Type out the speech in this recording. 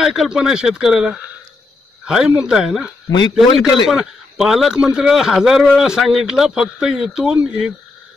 काय कल्पना आहे शेतकऱ्याला? हाही मुद्दा आहे ना. मग हे कोण केले? त्यांनी कल्पना, पालकमंत्र्याला हजार वेळा सांगितलं, फक्त इथून.